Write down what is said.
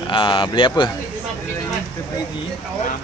Beli apa? Kita beli ni.